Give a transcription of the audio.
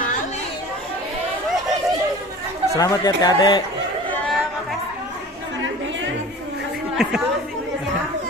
Selamat ya, Teh Ade. Ya, makasih.